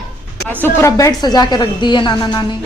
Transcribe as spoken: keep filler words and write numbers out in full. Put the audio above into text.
आंसू पूरा बेड सजा के रख दी है नाना नानी।